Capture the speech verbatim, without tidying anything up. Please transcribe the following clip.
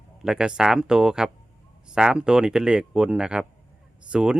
แล้วก็สามตัวครับ สามตัวนี่เป็นเลขบนนะครับ ศูนย์